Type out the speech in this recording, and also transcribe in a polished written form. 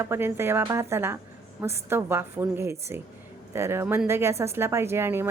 पर्यंत या भाताला मस्त वाफवून घ्यायचे. तर मंद गॅस असला पाहिजे आणि.